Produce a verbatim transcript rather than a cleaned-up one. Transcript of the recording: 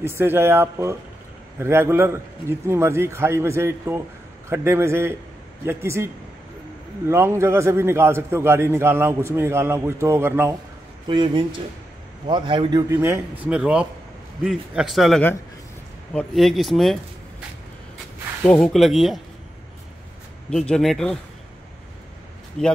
इससे चाहे आप रेगुलर जितनी मर्जी खाई में से, तो खड्डे में से या किसी लॉन्ग जगह से भी निकाल सकते हो। गाड़ी निकालना हो, कुछ भी निकालना हो, कुछ टो करना हो तो ये विंच बहुत हैवी ड्यूटी में है। इसमें रॉप भी एक्स्ट्रा लगा है और एक इसमें टो हुक लगी है जो जनरेटर या।